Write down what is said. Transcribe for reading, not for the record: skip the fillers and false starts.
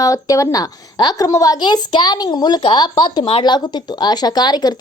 ಅಕ್ರಮವಾಗಿ ಸ್ಕ್ಯಾನಿಂಗ್ ಮೂಲಕ ಪತ್ತೆ ಮಾಡಲಾಗುತ್ತಿತ್ತು. ಆಶಾ ಕಾರ್ಯಕರ್ತೆ.